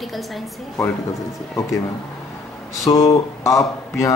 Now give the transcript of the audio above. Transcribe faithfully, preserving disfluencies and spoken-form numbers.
Political science से। Political science से, okay ma'am. सो आप यहाँ।